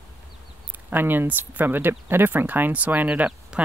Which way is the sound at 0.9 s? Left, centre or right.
Right.